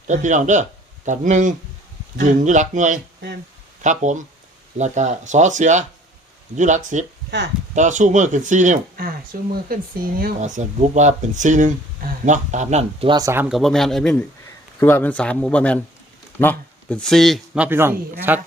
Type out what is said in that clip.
เด้อพี่น้องเด้อกับหนึ่งยืนอยู่หลักหน่วย แม่น ครับผม แล้วก็สอเสืออยู่หลักสิบ ค่ะ แต่สู้มือขึ้น4 นิ้ว ชูมือขึ้น4 นิ้ว ก็สรุปว่าเป็น41เนาะตามนั้นตัวสามกับบ่แมนไอ้มินคือว่าเป็นสามหมู่บ่แมนเนาะเป็นสี่เนาะพี่น้อง สี่นะคะ ชัด